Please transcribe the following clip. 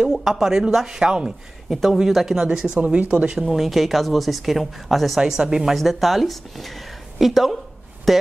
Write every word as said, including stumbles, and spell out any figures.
Aparelho da Xiaomi. Então o vídeo tá aqui na descrição do vídeo, tô deixando um link aí caso vocês queiram acessar e saber mais detalhes. Então, até